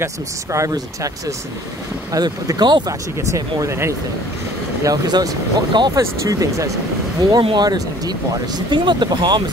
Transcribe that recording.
Got some subscribers in Texas and other, but the Gulf actually gets hit more than anything, you know, because Gulf has two things: it has warm waters and deep waters. The thing about the Bahamas